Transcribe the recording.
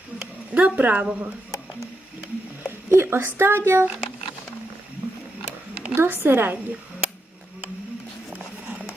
До правого. І остання до середнього.